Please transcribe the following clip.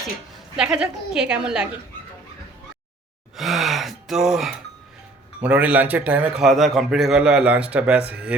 দেখা যাক খেয়ে কেমন লাগে। তো মোটামুটি লাঞ্চের টাইমে খাওয়া দাওয়া কমপ্লিট হয়ে গেলো, আর লাঞ্চটা ব্যাস।